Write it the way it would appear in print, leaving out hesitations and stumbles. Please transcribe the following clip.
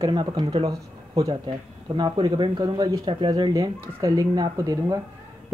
में आपका computer loss हो जाता है। तो मैं आपको रिकमेंड करूँगा ये स्टेबलाइज़र लें, इसका लिंक मैं आपको दे दूँगा।